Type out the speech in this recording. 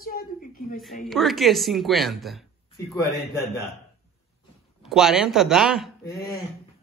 Que aqui vai sair. Por que 50? Se 40 dá. 40 dá? É.